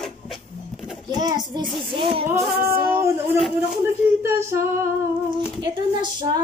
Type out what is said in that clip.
Yes, this is it. This is it. Wow! Unang-una ko nakita siya. Ito na siya.